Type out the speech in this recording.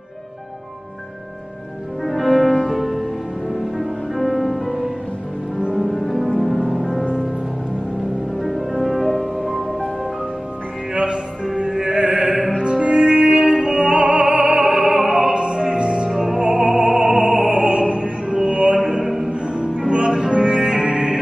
Я встретил вас, и все былое.